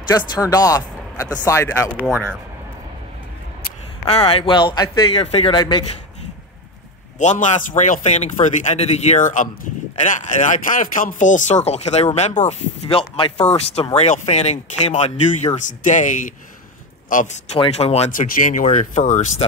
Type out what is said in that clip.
Just turned off at the side at Warner. All right, well, I figured I'd make one last railfanning for the end of the year. And I kind of come full circle because I remember my first railfanning came on New Year's Day of 2021, so January 1st.